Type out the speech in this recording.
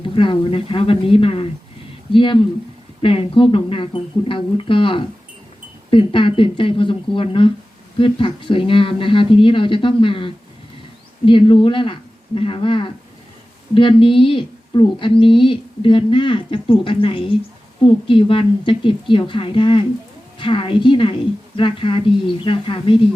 พวกเรานะคะ วันนี้มา เยี่ยมแปลงโคกหนองนาของคุณอาวุธก็ ตื่นตาตื่นใจพอสมควรเนาะพืชผักสวยงามนะคะ ทีนี้เราจะต้องมา เรียนรู้แล้วล่ะนะคะว่า เดือนนี้ปลูกอันนี้เดือนหน้าจะปลูกอันไหน ปลูกกี่วันจะเก็บเกี่ยวขายได้ ขายที่ไหน ราคาดี ราคาไม่ดี